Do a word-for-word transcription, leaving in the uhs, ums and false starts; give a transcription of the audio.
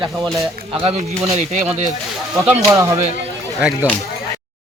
দেখা বলে আগামী জীবনের এটাই আমাদের প্রথম ঘোরা হবে। একদম।